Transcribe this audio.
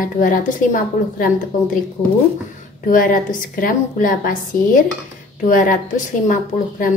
250 gram tepung terigu, 200 gram gula pasir, 250 gram.